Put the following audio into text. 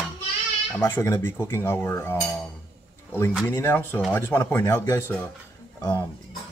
I'm actually gonna be cooking our linguine now. So I just want to point out, guys,